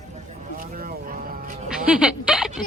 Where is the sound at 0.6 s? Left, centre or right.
Right.